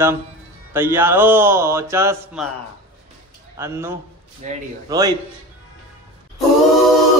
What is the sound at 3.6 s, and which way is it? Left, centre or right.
Speech, centre.